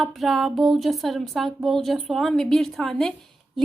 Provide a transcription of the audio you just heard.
Yaprağı, bolca sarımsak, bolca soğan ve bir tane.